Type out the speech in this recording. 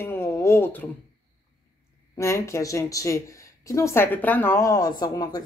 Um ou outro, né, que não serve pra nós, alguma coisa.